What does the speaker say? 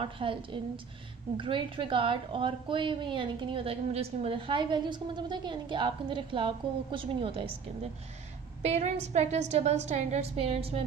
Held in great regard, और कोई भी यानी कि नहीं होता कि मुझे इसकी मदद। हाई वैल्यूज़ का मतलब होता है कि यानी कि आपके अंदर अखलाक हो, वो कुछ भी नहीं होता इसके अंदर। Parents practice double standards, parents में।